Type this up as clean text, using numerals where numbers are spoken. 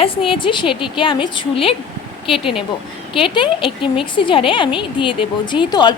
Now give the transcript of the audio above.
নিয়েছি, সেটিকে আমি ছুলে কেটে নেব। কেটে একটি মিক্সি জারে আমি দিয়ে দেব। যেহেতু অল্প।